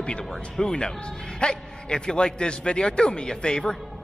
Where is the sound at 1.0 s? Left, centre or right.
Centre.